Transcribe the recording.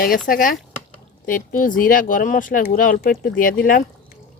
গেছে গা। তো একটু জিরা গরম মশলার গুঁড়া অল্প একটু দিয়ে দিলাম।